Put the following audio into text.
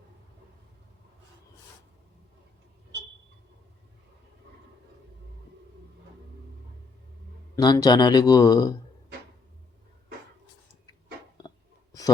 ನನ್ನ ಚಾನಲಿಗೂ.